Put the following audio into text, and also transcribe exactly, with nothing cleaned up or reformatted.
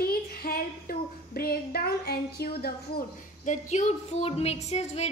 Teeth help to break down and chew the food. The chewed food mixes with